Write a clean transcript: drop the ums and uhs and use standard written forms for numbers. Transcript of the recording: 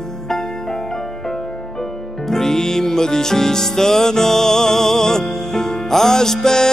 Prima diciste no, aspetta.